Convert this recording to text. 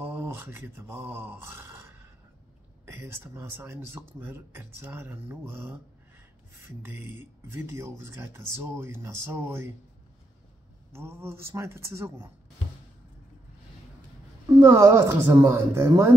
וואך, א גוטע וואך. הערסט א מעשה, איינער זאגט מיר ער האט זייער הנאה פון די ווידיאו וואס גייט אזוי און אזוי. וואס מיינט ער צו זאגן? נא, ווייסט דאך וואס ער מיינט, ער מיינט.